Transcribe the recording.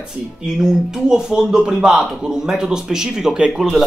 In un tuo fondo privato con un metodo specifico che è quello della